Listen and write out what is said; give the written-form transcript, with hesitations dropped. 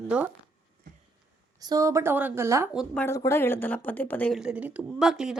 So but ಅವ್ರು ಹಂಗಲ್ಲ, ಒಂದು ಮಾಡಿದ್ರು ಕೂಡ ಹೇಳಿದ್ನಲ್ಲ, ಪದೇ ಪದೇ ಹೇಳ್ತಾ ಇದ್ದೀನಿ, ತುಂಬ ಕ್ಲೀನ್.